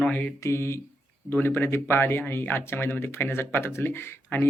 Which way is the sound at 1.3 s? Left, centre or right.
Left.